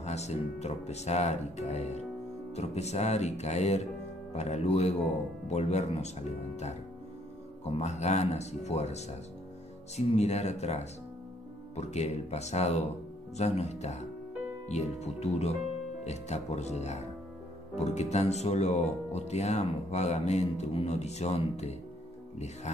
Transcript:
Hacen tropezar y caer, tropezar y caer para luego volvernos a levantar, con más ganas y fuerzas, sin mirar atrás, porque el pasado ya no está y el futuro está por llegar, porque tan solo oteamos vagamente un horizonte lejano.